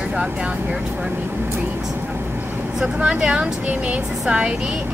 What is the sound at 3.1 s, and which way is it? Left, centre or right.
A woman's voice, right.